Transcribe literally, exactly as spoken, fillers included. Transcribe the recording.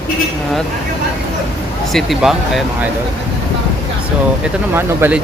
At Citibank, ayan mga idol. So ito naman, Novaliches.